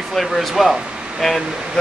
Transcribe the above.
Flavor as well. And